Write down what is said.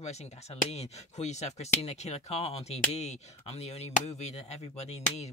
Kerosene gasoline. Call yourself Christina Killer Car on TV. I'm the only movie that everybody needs.